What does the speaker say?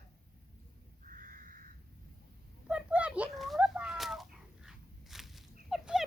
เพื่อนๆเห็นหงส์หรือเปล่า เพื่อน